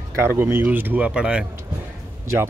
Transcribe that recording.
Cargo में used हुआ पड़ा है।